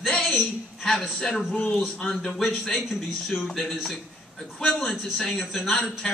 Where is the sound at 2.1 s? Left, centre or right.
Centre.